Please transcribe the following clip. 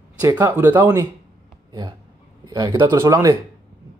CK udah tahu nih. Ya, kita tulis ulang deh.